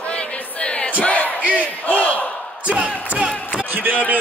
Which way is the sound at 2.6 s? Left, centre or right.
Right.